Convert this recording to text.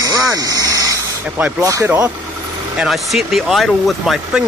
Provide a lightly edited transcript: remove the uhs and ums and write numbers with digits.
Run. If I block it off and I set the idle with my finger.